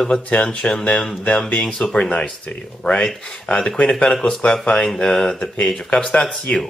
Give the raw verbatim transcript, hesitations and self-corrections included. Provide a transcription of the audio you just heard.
Of attention, them, them being super nice to you, right? Uh, the Queen of Pentacles clarifying uh, the Page of Cups, that's you.